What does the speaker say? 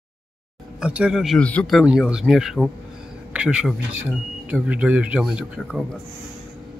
A teraz już zupełnie o zmierzchu Krzeszowice, to już dojeżdżamy do Krakowa.